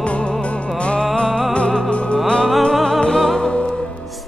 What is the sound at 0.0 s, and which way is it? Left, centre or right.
Music, left.